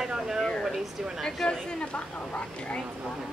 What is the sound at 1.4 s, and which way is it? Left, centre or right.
A woman's voice, left.